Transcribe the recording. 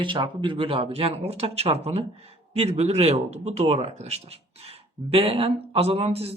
Çarpı 1 bölü A1. Yani ortak çarpanı 1 bölü R oldu. Bu doğru arkadaşlar. Bn azalan.